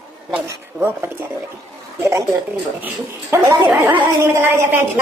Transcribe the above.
वो पीछे।